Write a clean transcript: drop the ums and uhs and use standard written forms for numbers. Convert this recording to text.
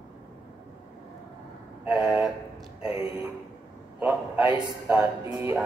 At 8 o'clock I study.